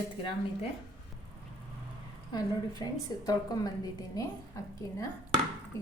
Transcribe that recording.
Gram ಇದೆ. ನೋಡಿ friends, ತೊಳ್ಕೊಂಬಂದಿದ್ದೀನಿ ಅಕ್ಕಿನ.